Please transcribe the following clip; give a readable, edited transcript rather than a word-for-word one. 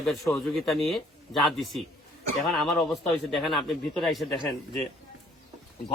সহযোগিতা নিয়ে যা দিছি। এখন আমার অবস্থা হয়েছে, দেখেন আপনি ভিতরে এসে দেখেন যে।